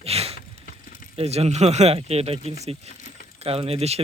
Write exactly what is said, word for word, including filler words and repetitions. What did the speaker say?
এই জন্য আর কি এটা কিনছি, কারণ এদেশে।